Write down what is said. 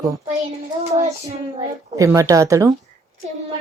38వ వచనం వరకు. పిమ్మట అతడు.